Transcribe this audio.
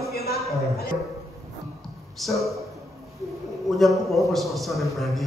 Sɛ Onyankopɔn wopɛ sɛ ɔsa ne mmrane.